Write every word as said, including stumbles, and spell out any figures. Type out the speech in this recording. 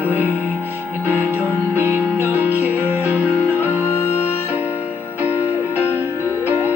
Way, and I don't need no carrying on.